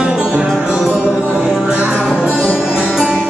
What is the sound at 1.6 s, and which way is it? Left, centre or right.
Music, right.